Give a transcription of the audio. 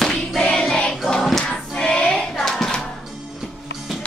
Pele kona sveta.